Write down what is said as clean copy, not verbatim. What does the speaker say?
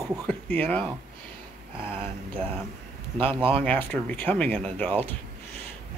You know. And not long after becoming an adult,